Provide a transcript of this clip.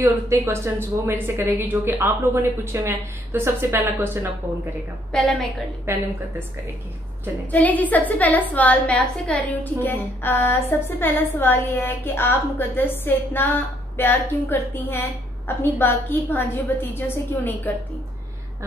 और उतने क्वेश्चंस वो मेरे से करेगी जो कि आप लोगों ने पूछे हुए हैं। तो सबसे पहला क्वेश्चन अब कौन करेगा? पहला मैं कर ली। पहले मुकद्दस करेगी। चलिए जी, सबसे पहला सवाल मैं आपसे कर रही हूँ, ठीक है। सबसे पहला सवाल ये है कि आप मुकद्दस से इतना प्यार क्यों करती हैं, अपनी बाकी भांजियों भतीजियों से क्यों नहीं करती?